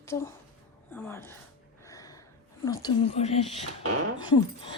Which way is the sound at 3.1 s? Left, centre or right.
Centre.